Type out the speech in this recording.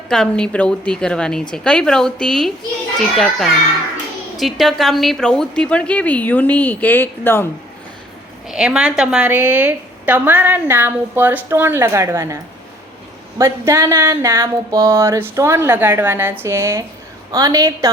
કામની પ્રવૃત્તિ કરવાની છે. કઈ પ્રવૃત્તિ? ચીટકકામની. ચીટકકામની પ્રવૃત્તિ પણ કેવી યુનિક એકદમ. એમાં તમારે તમારા નામ ઉપર સ્ટોન લગાડવાના, બધાના નામ ઉપર સ્ટોન લગાડવાના છે અને.